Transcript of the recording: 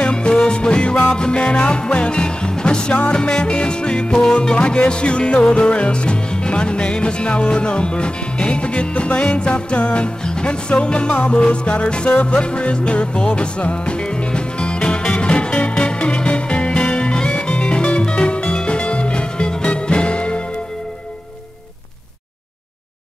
Memphis, where he robbed a man out west. I shot a man in Shreveport, well, I guess you know the rest. My name is now a number, can't forget the things I've done. And so my mama's got herself a prisoner for a son.